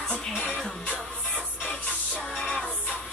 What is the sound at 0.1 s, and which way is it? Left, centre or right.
Music, left.